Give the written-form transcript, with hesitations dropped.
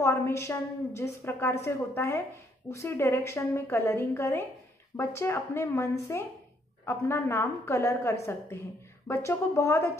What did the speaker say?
Formation जिस प्रकार से होता है उसी डायरेक्शन में कलरिंग करें। बच्चे अपने मन से अपना नाम कलर कर सकते हैं। बच्चों को बहुत।